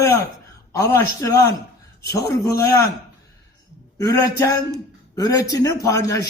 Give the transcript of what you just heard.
Araştıran, sorgulayan, üreten, üretini paylaşan.